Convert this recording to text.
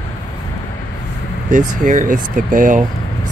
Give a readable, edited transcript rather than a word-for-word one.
This here is the bell.